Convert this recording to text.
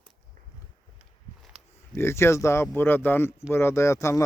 Bir kez daha burada yatanlar.